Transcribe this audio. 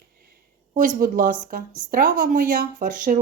Ось, будь ласка, страва моя фарширована.